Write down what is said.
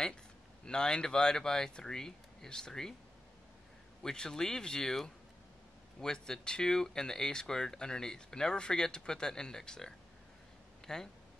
9 divided by 3 is 3, which leaves you with the 2 and the a squared underneath. But never forget to put that index there. Okay?